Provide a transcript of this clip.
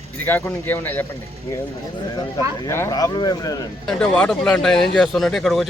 ఇది కాకుండా ఇంకేమున్నాయి చెప్పండి. ప్రాబ్లం ఏం లేదండి. అంటే వాటర్ ప్లాంట్ ఆయన ఏం చేస్తున్నాడంటే ఇక్కడికి వచ్చి.